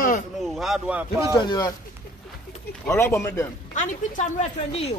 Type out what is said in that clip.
No, hard one. Picture ni ɔlɔ bɔ me dɛm. And the picture no reference you.